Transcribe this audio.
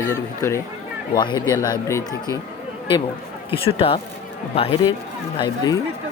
ভিতরে ওয়াহেদিয়া লাইব্রেরি থেকে এবং কিছুটা বাইরের লাইব্রেরি।